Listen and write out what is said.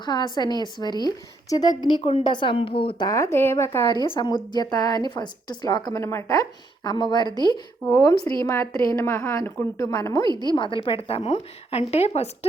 సింహాసనేశ్వరి చిదగ్నికుండ సంభూత దేవకార్య సముద్యత అని ఫస్ట్ శ్లోకం అనమాట అమ్మవారిది. ఓం శ్రీమాత్రే నమః అనుకుంటూ మనము ఇది మొదలు పెడతాము. అంటే ఫస్ట్